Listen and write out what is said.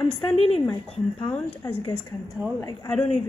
I'm standing in my compound, as you guys can tell. Like, I don't know if